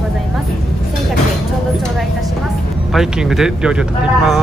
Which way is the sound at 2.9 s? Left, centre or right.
Centre.